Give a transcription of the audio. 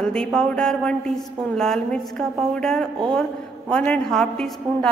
हल्दी powder, 1 teaspoon लाल मिर्च का पाउडर और 1.5 टीस्पून।